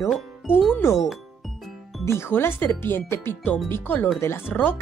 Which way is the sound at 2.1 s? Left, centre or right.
Left.